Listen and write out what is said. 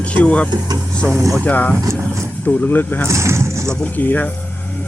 คิวครับทรงเขาจะ ตูดลึกๆนะฮะสำหรับบุ้งกีนะฮะ